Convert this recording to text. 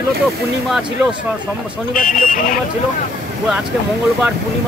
তো পূর্ণিমা ছিল, শনিবার ছিল, পূর্ণিমা ছিল, আজকে মঙ্গলবার পূর্ণিমা।